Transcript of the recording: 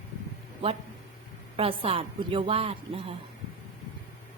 วัด ปราสาทบุญยวาสนะคะ